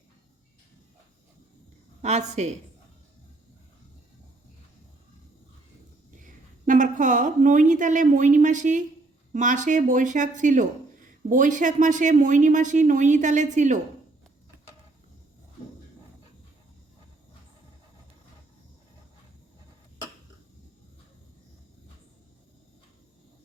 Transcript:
আছে। নাম্বার খ, নৈনিতালে মৈনিমাসি মাসে বৈশাখ ছিল। বৈশাখ মাসে মৈনিমাসি নৈনিতালে ছিল।